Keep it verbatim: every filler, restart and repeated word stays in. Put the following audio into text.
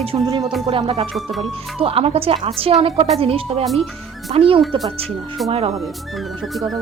ঝুনঝুনির মতন করে আমরা কাজ করতে পারি। তো আমার কাছে আছে অনেক কটা জিনিস, তবে আমি বানিয়ে উঠতে পারছি না সময়ের অভাবে বন্ধুরা, সত্যি কথা।